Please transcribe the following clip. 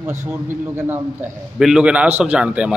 मशहूर बिल्लू के नाम पे है। बिल्लू के नाम सब जानते हैं।